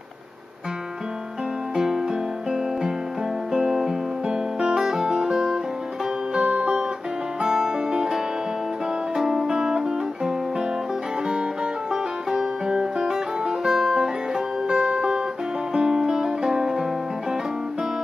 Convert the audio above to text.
(no speech)